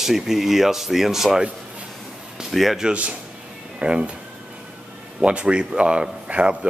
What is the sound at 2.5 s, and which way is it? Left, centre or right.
Speech, centre.